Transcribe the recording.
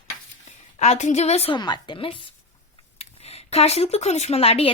Altıncı ve son maddemiz. Karşılıklı konuşmalarda.